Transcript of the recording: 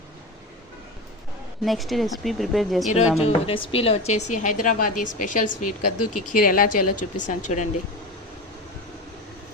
Next recipe prepare చేసుకుందామండి. ఈరోజు రెసిపీలో వచ్చేసి హైదరాబాదీ స్పెషల్ స్వీట్ కద్దుకి ఖీర్ ఎలా చేయాలో చూపిస్తాను చూడండి.